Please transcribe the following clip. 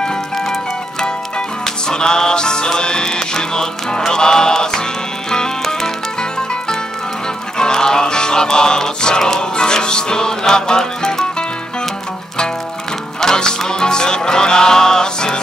Co nás celý život provází. Nám šlapal celou cestu na paty, ať slunce pro nás je.